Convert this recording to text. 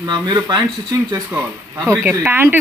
మీరు pant stitching చేసుకోవాలి. Okay, pant.